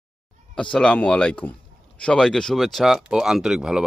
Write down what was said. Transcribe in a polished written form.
আসসালামু আলাইকুম, সবাইকে শুভেচ্ছা ও আন্তরিক ভালোবাসা।